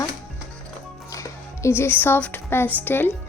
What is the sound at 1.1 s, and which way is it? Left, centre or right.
Music, left.